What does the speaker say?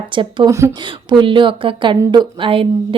പച്ചപ്പും പുല്ലും ഒക്കെ കണ്ടു. അതിന്റെ.